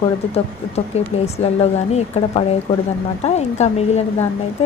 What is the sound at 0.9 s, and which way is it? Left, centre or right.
A woman's voice, left.